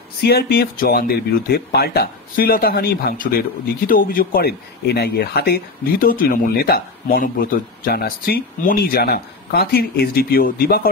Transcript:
CRPF জওয়ানদের বিরুদ্ধে পাল্টা শ্লীলতাহানি ভাঙচুরের লিখিত অভিযোগ করেন এনআইএর হাতে ধৃত তৃণমূল নেতা মনোব্রত জানার স্ত্রী মণি জানা। কাঁথির এসডিপিও দিবাকর।